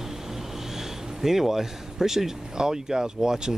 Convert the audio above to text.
Anyway, appreciate all you guys watching.